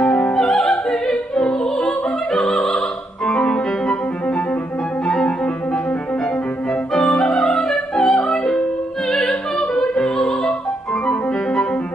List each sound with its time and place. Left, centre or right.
0.0 s music: left
0.4 s music: centre
1.0 s opera: centre
1.9 s opera: centre
3.3 s music: left
5.0 s music: centre
6.9 s music: centre
9.1 s opera: centre
9.6 s opera: centre